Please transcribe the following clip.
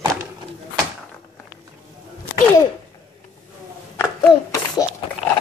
Ew. It's sick.